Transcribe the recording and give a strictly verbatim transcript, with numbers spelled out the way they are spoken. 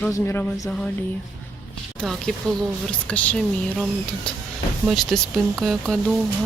Розмірами взагалі. Так, і пуловер з кашеміром. Тут, бачите, спинка яка довга.